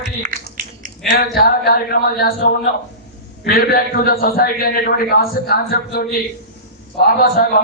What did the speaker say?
నేను చాలా కార్యక్రమాలు చేస్తూ ఉన్నాం. Pay back to the society అనేటువంటి కాన్సెప్ట్ తోటి బాబాసాహెబ్.